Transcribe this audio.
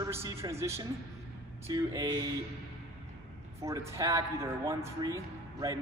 Receive transition to a forward attack, either a 1-3 right.